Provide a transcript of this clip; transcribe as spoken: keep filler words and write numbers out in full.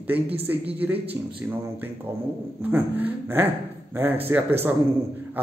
Tem que seguir direitinho, senão não tem como, né? Né? Se a pessoa não...